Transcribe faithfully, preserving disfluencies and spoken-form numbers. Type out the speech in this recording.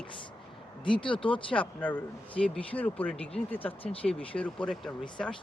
দ্বিতীয়ত হচ্ছে আপনার যে বিষয়ের উপরে ডিগ্রি নিতে চাচ্ছেন সেই বিষয়ের উপরে একটা রিসার্চ।